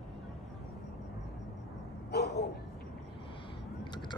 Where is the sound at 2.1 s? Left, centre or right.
Left.